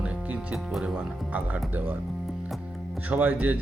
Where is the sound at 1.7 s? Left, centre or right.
Right.